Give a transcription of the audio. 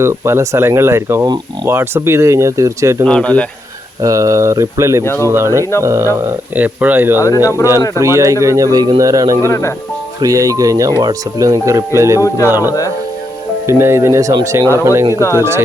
പല സ്ഥലങ്ങളിലായിരിക്കും. അപ്പം വാട്സപ്പ് ചെയ്ത് കഴിഞ്ഞാൽ തീർച്ചയായിട്ടും നിങ്ങൾക്ക് റിപ്ലൈ ലഭിക്കുന്നതാണ്. എപ്പോഴായാലും അത് ഞാൻ ഫ്രീ ആയി കഴിഞ്ഞാൽ, വൈകുന്നേരമാണെങ്കിലും ഫ്രീ ആയി കഴിഞ്ഞാൽ വാട്സപ്പിൽ നിങ്ങൾക്ക് റിപ്ലൈ ലഭിക്കുന്നതാണ്. പിന്നെ ഇതിന്റെ സംശയങ്ങളൊക്കെ ഉണ്ടെങ്കിൽ നിങ്ങൾക്ക് തീർച്ചയായിട്ടും.